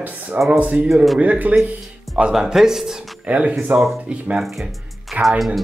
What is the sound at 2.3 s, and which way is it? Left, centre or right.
Speech, centre.